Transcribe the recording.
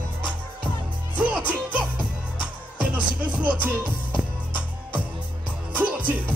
Floating, go. You know see me floating. Floating.